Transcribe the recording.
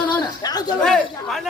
நான் சொல்லுவேன்.